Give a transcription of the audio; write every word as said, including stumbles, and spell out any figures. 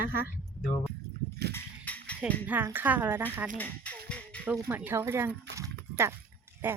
นะคะ ดู ถึงทางเข้าแล้วนะคะนี่ ดูเหมือนเขายัง จัดแต่